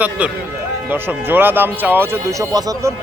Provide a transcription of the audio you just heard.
75। দর্শক, জোড়া দাম চাওয়া হচ্ছে 275।